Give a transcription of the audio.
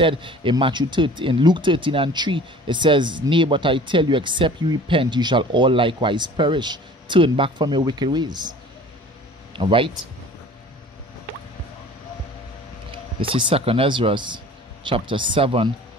In Matthew 13, in Luke 13 and 3, it says, Nay, but I tell you, except you repent, you shall all likewise perish. Turn back from your wicked ways. All right? This is 2 Ezra chapter 7.